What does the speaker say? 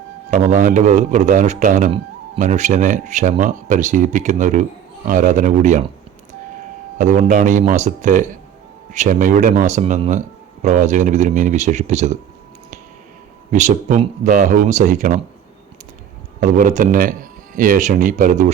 റമദാനിലെ വ്രതാനുഷ്ഠാനം മനുഷ്യനെ ക്ഷമ പരിശീലിപ്പിക്കുന്ന ഒരു ആരാധന കൂടിയാണ്. അതുകൊണ്ടാണ് ഈ മാസത്തെ ക്ഷമയുടെ മാസം എന്ന് പ്രവാചകൻ നബി തിരുമേനി വിശേഷിപ്പിച്ചത്. വിശപ്പും ദാഹവും സഹിക്കണം. അതുപോലെ തന്നെ ഏഷണി, പരദൂഷണം.